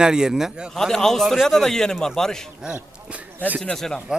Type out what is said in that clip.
Her yerine. Hadi Avusturya'da da yeğenim var Barış. Hepsine selam.